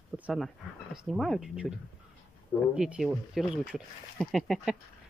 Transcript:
Пацана поснимаю чуть-чуть. Как дети его терзучут.